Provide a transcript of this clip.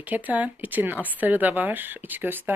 Keten. İçinin astarı da var. İç göster.